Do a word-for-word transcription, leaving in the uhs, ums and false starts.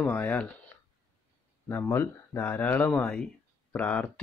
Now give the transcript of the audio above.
ആയാൽ നമ്മൾ ധാരാളമായി പ്രാർത്ഥി.